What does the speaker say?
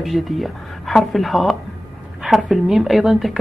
الأبجدية. حرف الهاء، حرف الميم أيضا.